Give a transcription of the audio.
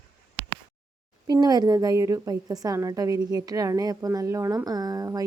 പിന്നെ വരുന്നത് ഈ ഒരു പൈക്കസാണ് കേട്ടോ. വെരിഗേറ്റഡ് ആണ്. അപ്പോൾ നല്ലോണം.